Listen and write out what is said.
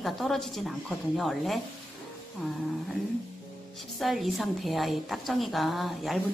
떨어지진 않거든요. 원래 한 10살 이상 돼야 이 딱정이가 얇은.